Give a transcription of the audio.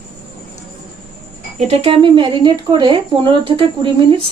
এটাকে আমি ম্যারিনেট করে 15 থেকে 20 মিনিট।